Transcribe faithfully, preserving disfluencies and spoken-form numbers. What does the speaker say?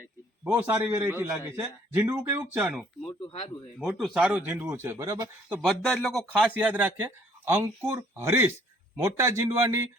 બહુ સારી વેરાયટી લાગી છે. ઝીંડવું કેવું છે આનું? મોટું સારું છે. મોટું સારું ઝીંડવું છે, બરાબર. તો બધા જ લોકો ખાસ યાદ રાખે, અંકુર હરીશ મોટા ઝીંડવાની.